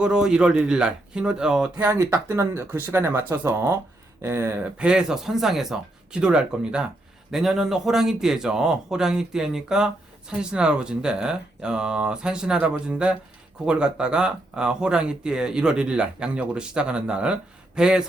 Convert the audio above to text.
1월 1일 날 태양이 딱 뜨는 그 시간에 맞춰서 배에서 선상에서 기도를 할 겁니다. 내년은 호랑이띠에죠. 호랑이띠니까 산신할아버지인데 그걸 갖다가 호랑이띠에 1월 1일 날 양력으로 시작하는 날 배에.